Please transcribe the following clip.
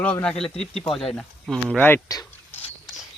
ভালোভাবে না খেলে তৃপ্তি পাওয়া যায় না। রাইট।